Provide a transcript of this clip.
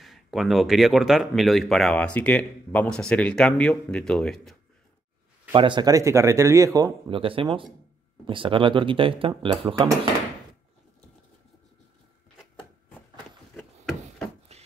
Cuando quería cortar me lo disparaba, así que vamos a hacer el cambio de todo esto. Para sacar este carretel viejo, lo que hacemos es sacar la tuerquita esta, la aflojamos.